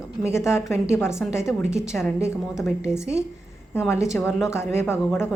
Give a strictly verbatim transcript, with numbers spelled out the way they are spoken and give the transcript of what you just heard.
మిగతా twenty percent అయితే ఉడికిచ్చారండి. ఇక మూత పెట్టేసి ఇంకా మళ్ళీ చివరిలో కరివేపాకు కూడా.